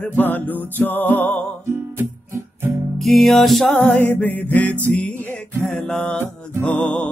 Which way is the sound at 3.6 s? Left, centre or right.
Left.